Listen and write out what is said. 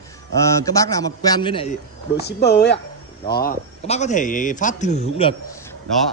Các bác nào mà quen với lại đội shipper ấy ạ. Đó, các bác có thể phát thử cũng được. Đó.